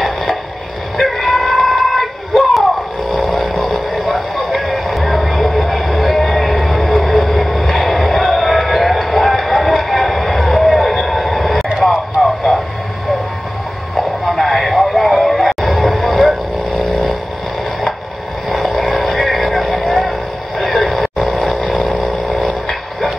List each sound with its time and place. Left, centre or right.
0.0 s a sound: centre
4.5 s vehicle: centre
11.8 s a sound: centre
13.9 s music: centre
15.8 s vehicle: centre
18.8 s vehicle: centre